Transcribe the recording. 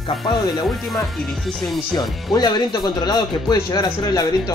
Escapado de la última y difícil misión. Un laberinto controlado que puede llegar a ser el laberinto